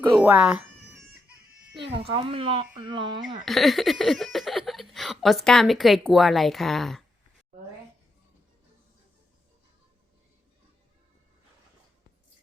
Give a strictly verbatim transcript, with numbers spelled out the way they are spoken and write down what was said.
กลัว นี่ของเขามันร้องร้องอ่ะ ออสการ์ไม่เคยกลัวอะไรค่ะ